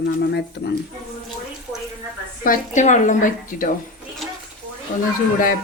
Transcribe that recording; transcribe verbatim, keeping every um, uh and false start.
നമ്മൾ മെത്തുമെന്ന് പറ്റ വെള്ളം പറ്റിട്ടോ ഒന്ന് ചൂടായ.